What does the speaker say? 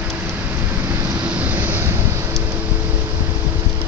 (no speech)